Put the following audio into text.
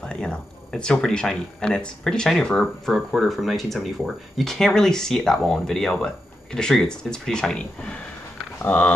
But, you know, it's still pretty shiny, and it's pretty shiny for a quarter from 1974. You can't really see it that well on video, but I can assure you it's pretty shiny.